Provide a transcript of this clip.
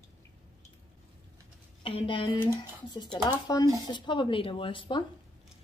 And then this is the last one. This is probably the worst one.